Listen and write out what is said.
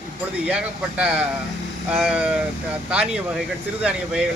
இப்பொழுது ஏகப்பட்ட தானிய வகைகள், சிறுதானிய வகைகள்.